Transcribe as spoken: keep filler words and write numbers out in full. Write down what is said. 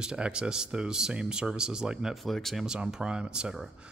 To access those same services like Netflix, Amazon Prime, et cetera.